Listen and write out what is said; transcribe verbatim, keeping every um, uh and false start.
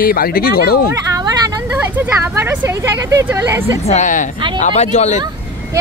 এই বাড়িটা কি গরম? ওর আবার আনন্দ হয়েছে যে আবারও সেই জায়গাতেই চলে এসেছে। হ্যাঁ, আবার জলে।